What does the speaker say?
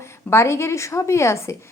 বাড়ি গাড়ি সবই আছে।